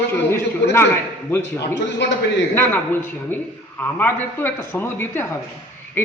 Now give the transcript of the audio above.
নিশ্চয়, না না, বলছি আমি। 48 ঘন্টা পেরিয়ে গেছে। না না, বলছি আমি, আমাদের তো একটা সময় দিতে হবে। এই।